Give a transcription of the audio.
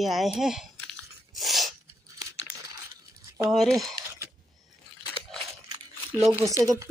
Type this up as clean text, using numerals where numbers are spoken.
आए हैं और लोग मुझसे तो।